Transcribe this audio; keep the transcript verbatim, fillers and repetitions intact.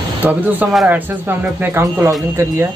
तो अभी दोस्तों हमारा एडसेंस में हमने अपने अकाउंट को लॉगिन कर लिया है।